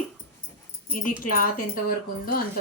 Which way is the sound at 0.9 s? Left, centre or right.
Left.